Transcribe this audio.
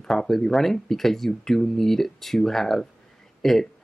Properly be running, because you do need to have it.